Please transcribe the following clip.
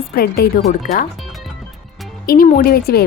Spread ചെയ്ത് കൊടുക്കുക. ഇനി മൂടി വെച്ച്.